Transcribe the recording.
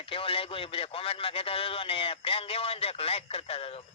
કેવો લાગ્યો એ બધા કોમેન્ટમાં કહેતા જજો અને પ્રેન્ક ગમ્યો હોય ને તો એક લાઈક કરતા જજો.